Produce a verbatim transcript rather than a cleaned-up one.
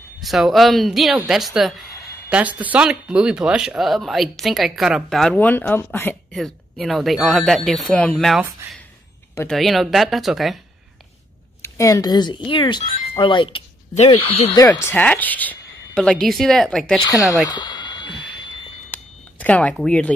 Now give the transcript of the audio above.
So, um, you know, that's the, that's the Sonic movie plush. Um, I think I got a bad one. Um, his, you know, they all have that deformed mouth. But, uh, you know, that, that's okay. And his ears are, like, they're, they're attached. But, like, do you see that? Like, that's kinda, like, it's kinda, like, weirdly.